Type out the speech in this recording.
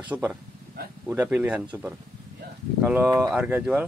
Super. Hah? Udah pilihan super. Ya. Kalau harga jual?